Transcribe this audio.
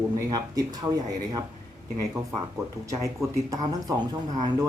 นะครับติบข้าวใหญ่นะครับ ยังไงก็ฝากกดถูกใจกดติดตามทั้งสองช่องทางด้วย